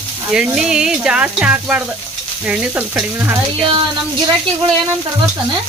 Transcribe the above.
ಎಣ್ಣೆ ಜಾಸ್ತಿ ಹಾಕ್ಬಾರ್ದು, ಎಣ್ಣೆ ಸ್ವಲ್ಪ ಕಡಿಮೆ ಹಾಕ್ಬೇಕು. ಅಯ್ಯೋ, ನಮ್ ಗಿರಾಕಿಗಳು ಏನಂತಾರ ಗೊತ್ತಾನ?